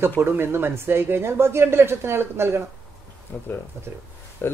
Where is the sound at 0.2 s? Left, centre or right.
Right.